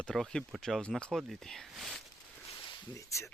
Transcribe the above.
Трохи почав знаходити. Дивіться.